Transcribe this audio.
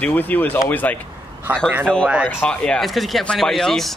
Do with you is always like hot hurtful or hot, yeah. It's because you can't find anybody else.